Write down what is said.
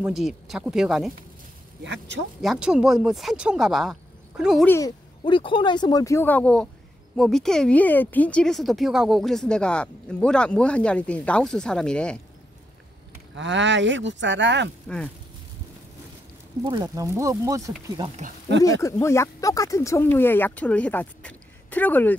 뭔지 자꾸 배워가네. 약초? 약초 뭐 산초인가 봐. 그리고 우리 코너에서 뭘 비워가고 뭐 밑에 위에 빈집에서도 비워가고 그래서 내가 뭐 하냐 그랬더니 라오스 사람이래. 아, 외국 사람? 응. 몰라, 나 무엇을 피간다. 우리 그 뭐 약 똑같은 종류의 약초를 해다 트럭을.